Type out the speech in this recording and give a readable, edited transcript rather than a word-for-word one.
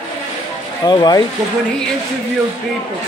All right. Because when he interviewed people.